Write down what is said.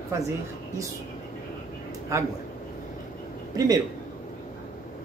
Fazer isso agora. Primeiro,